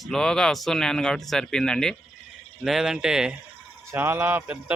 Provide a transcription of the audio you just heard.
స్లోగా వస్తున్నాను కాబట్టి సరిపోయిందండి, లేదంటే చాలా పెద్ద.